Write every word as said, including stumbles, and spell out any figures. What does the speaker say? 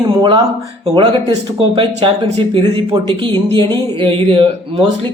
மூலம் உலக டெஸ்ட் கோப்பை சாம்பியன்ஷிப் இறுதிப் போட்டிக்கு இந்திய அணி மோஸ்ட்லி.